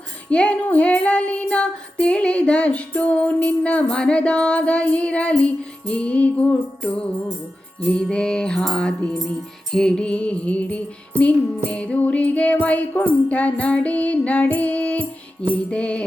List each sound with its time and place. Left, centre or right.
0.3 s child singing: centre
7.8 s music: centre
8.1 s child singing: centre
11.2 s music: centre
15.7 s child singing: centre